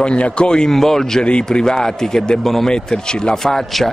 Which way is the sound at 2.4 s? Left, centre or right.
Centre.